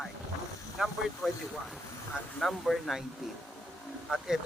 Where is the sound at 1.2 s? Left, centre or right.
Centre.